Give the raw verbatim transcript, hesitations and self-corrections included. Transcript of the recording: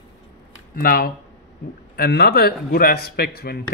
Now, another good aspect when